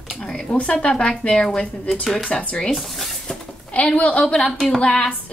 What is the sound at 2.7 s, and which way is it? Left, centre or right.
Speech, centre.